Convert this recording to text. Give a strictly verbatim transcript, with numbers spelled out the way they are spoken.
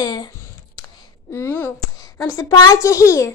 Mm, I'm surprised you're here.